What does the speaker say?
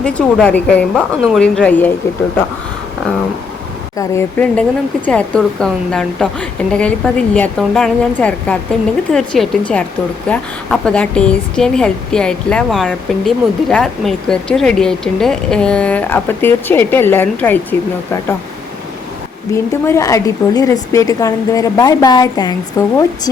ഇത് ചൂടാറി കഴിയുമ്പോൾ ഒന്നും കൂടി ഡ്രൈ ആയി കിട്ടും കേട്ടോ. കറിവേപ്പില ഉണ്ടെങ്കിൽ നമുക്ക് ചേർത്ത് കൊടുക്കാവുന്നതാണ് കേട്ടോ. എന്റെ കയ്യിലിപ്പോൾ അതില്ലാത്തതുകൊണ്ടാണ് ഞാൻ ചേർക്കാത്തത്. ഉണ്ടെങ്കിൽ തീർച്ചയായിട്ടും ചേർത്ത് കൊടുക്കുക. അപ്പോൾ അതാ tasty and healthy ആയിട്ടുള്ള വാഴപ്പിണ്ടി മുതിര മെഴുക്കുവരട്ടി റെഡി ആയിട്ടുണ്ട്. അപ്പോൾ തീർച്ചയായിട്ടും എല്ലാവരും ട്രൈ ചെയ്ത് നോക്കാം കേട്ടോ. വീണ്ടും ഒരു അടിപൊളി റെസിപ്പി ആയിട്ട് കാണുന്നത് വരെ bye bye. Thanks for watching.